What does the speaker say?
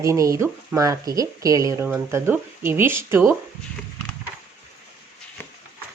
15 ಮಾರ್ಕಿಗೆ ಕೇಳಿರುವಂಥದ್ದು. ಇವಿಷ್ಟು.